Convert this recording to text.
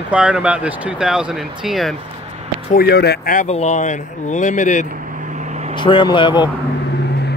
Inquiring about this 2010 Toyota Avalon Limited trim level.